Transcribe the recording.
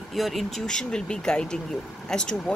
Your intuition will be guiding you as to what